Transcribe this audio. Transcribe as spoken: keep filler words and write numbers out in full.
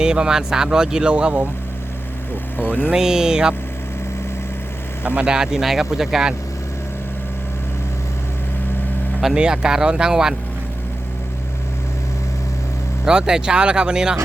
นี่ประมาณ สามร้อย กิโลครับผม โอ้โห นี่ครับ ธรรมดาที่ไหนครับผู้จัดการ วันนี้อากาศร้อนทั้งวัน ร้อนแต่เช้าแล้วครับวันนี้เนาะ